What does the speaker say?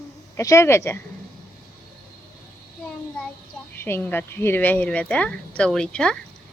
कशा शेवग्याच्या शेंगाच्या, हिरव्या हिरव्या त्या चवळीच्या.